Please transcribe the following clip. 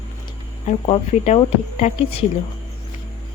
আর কফিটাও ঠিকঠাকই ছিল।